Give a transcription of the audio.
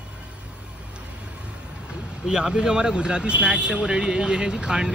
तो यहाँ पे जो हमारा गुजराती स्नैक्स है वो रेडी है। ये है जी खांडवी।